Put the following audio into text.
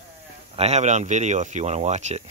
I have it on video if you want to watch it.